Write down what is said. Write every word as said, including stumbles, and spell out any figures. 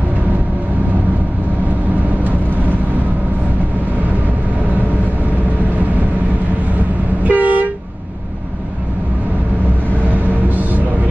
(no speech)